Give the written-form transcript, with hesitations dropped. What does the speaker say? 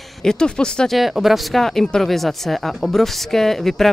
Je to v podstatě obrovská improvizace a obrovské vypravění.